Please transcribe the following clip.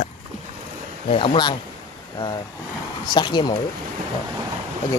Này ống lăn sắt với mũ. Có những.